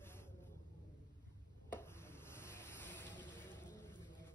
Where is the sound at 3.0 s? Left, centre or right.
Centre.